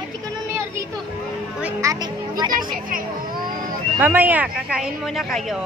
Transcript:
Ate, ano nangyari dito? Uy, ate, di ka siya sa'yo. Mamaya, kakain muna kayo.